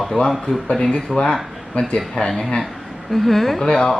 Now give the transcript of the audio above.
แต่ว่าคือประเด็นก็คือว่ามันเจ็บแผลไงฮะ อือหือ ผมก็เลยเอา